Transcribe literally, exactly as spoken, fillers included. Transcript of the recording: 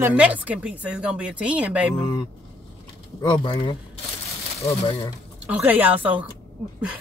The Mexican pizza is gonna be a ten, baby. Mm. Oh, banger. Oh, banger. Okay, y'all, so.